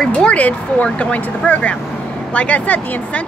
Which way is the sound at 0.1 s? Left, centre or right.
Left.